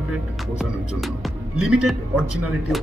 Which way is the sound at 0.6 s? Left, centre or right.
Centre.